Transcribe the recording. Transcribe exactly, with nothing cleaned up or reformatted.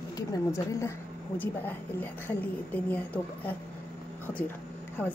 الجبنة الموتزاريلا، ودي بقى اللي هتخلي الدنيا تبقى خطيرة.